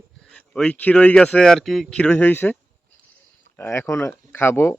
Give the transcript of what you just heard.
ওই ক্ষীরই গাছে আর কি ক্ষীরই হয়েছে, এখন খাবো।